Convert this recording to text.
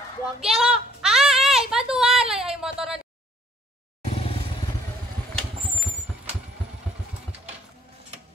Wah gelo. Ah, bantuan lah aing motorna.